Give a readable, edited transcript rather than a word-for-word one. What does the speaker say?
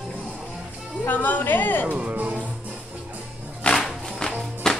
Come on in. Hello.